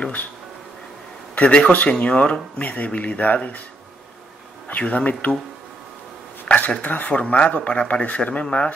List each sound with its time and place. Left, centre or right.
0.0 s speech: left
1.3 s speech: left
4.6 s speech: left
6.4 s speech: left